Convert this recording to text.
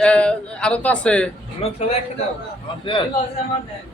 আরো তো আছে।